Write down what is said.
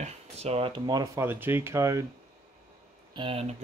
So I had to modify the G code, and I've